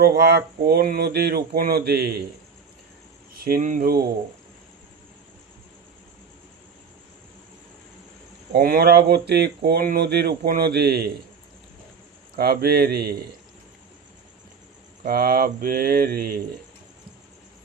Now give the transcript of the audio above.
প্রভা কোন নদীর উপনদী? সিন্ধু। অমরাবতী কোন নদীর উপনদী? কাবেরী। কাবেরী।